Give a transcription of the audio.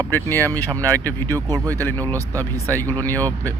Update নিয়ে আমি সামনে আরেকটা ভিডিও করবো। ইতালি নুলস্তা ভিসা এগুলো নিয়েও।